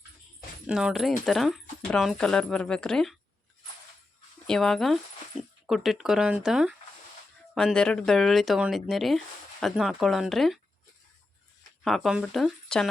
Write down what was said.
ನೋಡಿರಿ, ಈ ಥರ ಬ್ರೌನ್ ಕಲರ್ ಬರ್ಬೇಕ್ರಿ. ಇವಾಗ ಕುಟ್ಟಿಟ್ಕೊರೋಂಥ ಒಂದೆರಡು ಬೆಳ್ಳುಳ್ಳಿ ತೊಗೊಂಡಿದ್ನಿ ರೀ, ಅದನ್ನ ಹಾಕೊಳ್ಳೋಣ ರೀ. ಹಾಕೊಂಬಿಟ್ಟು ಚೆನ್ನಾಗಿ.